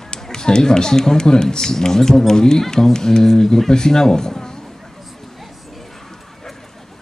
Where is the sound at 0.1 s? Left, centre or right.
Left.